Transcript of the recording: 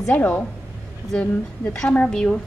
0, the camera will